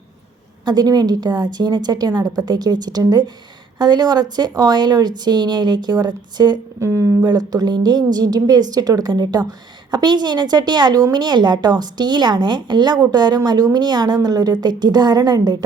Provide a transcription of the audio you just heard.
അതിന് വേണ്ടിയിട്ട് ആ ചീനച്ചട്ടി ഒന്ന് അടുപ്പത്തേക്ക് വെച്ചിട്ടുണ്ട്. അതിൽ കുറച്ച് ഓയിൽ ഒഴിച്ച് ഇനി അതിലേക്ക് കുറച്ച് വെളുത്തുള്ളീന്റെയും ഇഞ്ചിന്റെയും പേസ്റ്റ് ഇട്ട് കൊടുക്കണ്ട കേട്ടോ. അപ്പോൾ ഈ ചീനച്ചട്ടി അലൂമിനിയം അല്ല കേട്ടോ, സ്റ്റീലാണ്. എല്ലാ കൂട്ടുകാരും അലൂമിനിയാണ് എന്നുള്ളൊരു തെറ്റിദ്ധാരണ ഉണ്ട് കേട്ടോ.